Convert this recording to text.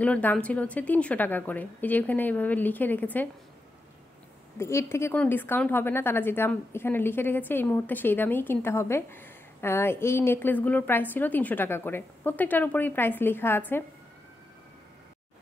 এগুলোর দাম ছিল হচ্ছে 300 টাকা করে। এই যে এখানে এভাবে লিখে রেখেছে, এর থেকে কোনো ডিসকাউন্ট হবে না, তারা যে দাম এখানে লিখে রেখেছে এই মুহূর্তে সেই দামেই কিনতে হবে। এই নেকলেসগুলোর প্রাইস ছিল 300 টাকা করে, প্রত্যেকটার উপরেই প্রাইস লেখা আছে।